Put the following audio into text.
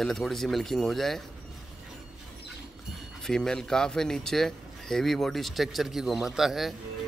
पहले थोड़ी सी मिल्किंग हो जाए। फीमेल काफ है नीचे, heavy body structure की गोमाता है।